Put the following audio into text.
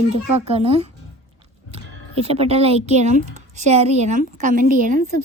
ആക്കാണ്. ഇഷ്ടപ്പെട്ട ലൈക്ക് ചെയ്യണം, ഷെയർ ചെയ്യണം, കമൻറ്റ് ചെയ്യണം.